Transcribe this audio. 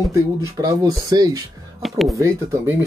Conteúdos para vocês. Aproveita também, me